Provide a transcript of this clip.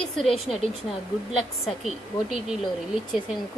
సురేష్ నటించిన good luck సఖి ఓటీటీలో release చేసేందుకు.